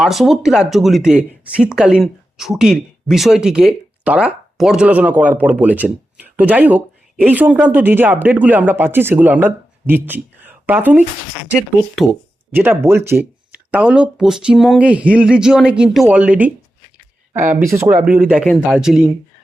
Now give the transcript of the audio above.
পার্শ্ববর্তী রাজ্যগুলিতে শীতকালীন ছুটির বিষয়টিকে তারা পর্যালোচনা করার পর বলেছেন। তো যাই হোক, এই সংক্রান্ত যে যে আপডেটগুলি আমরা পাচ্ছি সেগুলো আমরা দিচ্ছি। প্রাথমিক যে তথ্য যেটা বলছে তা হলো, পশ্চিমবঙ্গে হিল রিজিয়নে কিন্তু অলরেডি, বিশেষ করে আপনি যদি দেখেন দার্জিলিং,